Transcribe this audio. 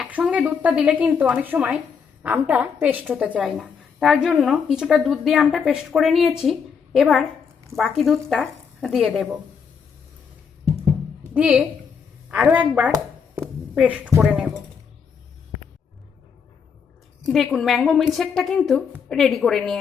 একসঙ্গে দুধটা দিলে কিন্তু অনেক সময় আমটা পেস্ট হতে চায় না, তার জন্য কিছুটা দুধ দিয়ে আমটা পেস্ট করে নিয়েছি। এবার বাকি দুধটা দিয়ে দেব, দিয়ে আরও একবার পেস্ট করে নেব। দেখুন, ম্যাঙ্গো মিল্কশেকটা কিন্তু রেডি করে নিয়ে।